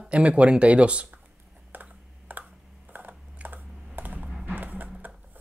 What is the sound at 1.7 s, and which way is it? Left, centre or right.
Computer keyboard, right.